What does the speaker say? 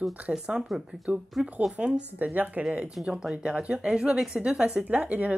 Très simple, plutôt plus profonde, c'est-à-dire qu'elle est étudiante en littérature. Elle joue avec ces deux facettes-là et les